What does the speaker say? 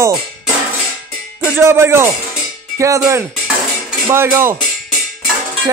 Good job, Michael. Catherine. Michael.